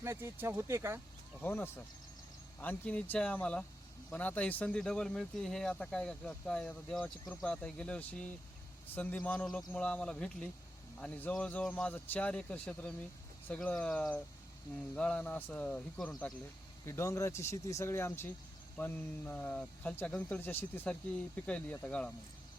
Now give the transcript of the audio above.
करण्याची इच्छा होते का? हो ना सर, आणखीन इच्छा आहे आम्हाला, पण आता ही संधी डबल मिळते हे आता काय काय आता देवाची कृपा. आता गेल्या वर्षी संधी मानव लोकमुळं आम्हाला भेटली आणि जवळजवळ माझं 4 एकर क्षेत्र मी सगळं गाळानं असं हे करून टाकले. ही डोंगराची शेती सगळी आमची, पण खालच्या गंगतडच्या शेतीसारखी पिकायली आता गाळामुळे.